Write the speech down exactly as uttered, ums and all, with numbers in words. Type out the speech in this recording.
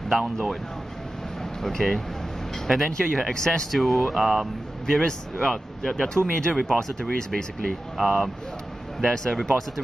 Download. Okay, and then here you have access to um, various, well, there, there are two major repositories basically. Um, there's a repository.